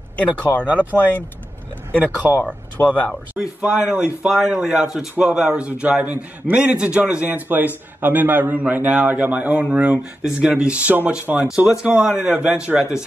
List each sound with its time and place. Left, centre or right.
0.4 s speech: centre
2.2 s speech: left
2.8 s speech: centre
3.3 s a man's voice: centre
4.3 s a man's voice: centre